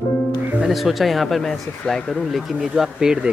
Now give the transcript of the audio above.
मैंने सोचा यहाँ पर मैं ऐसे फ्लाई करूँ, लेकिन ये जो आप पेड़ देख